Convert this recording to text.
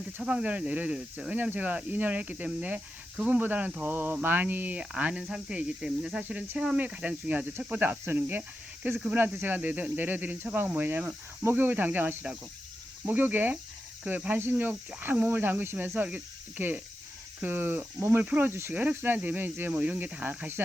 처방전을 내려드렸죠. 왜냐하면 제가 2년을 했기 때문에 그분보다는 더 많이 아는 상태이기 때문에 사실은 체험이 가장 중요하죠. 책보다 앞서는 게. 그래서 그분한테 제가 내려드린 처방은 뭐냐면 목욕을 당장 하시라고. 목욕에 그 반신욕 쫙 몸을 담그시면서 이렇게 그 몸을 풀어주시고 혈액순환 되면 이제 뭐 이런 게 다 가시잖아요.